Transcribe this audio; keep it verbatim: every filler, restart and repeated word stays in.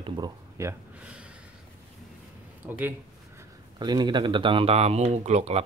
Itu bro ya. Oke, kali ini kita kedatangan tamu Glock.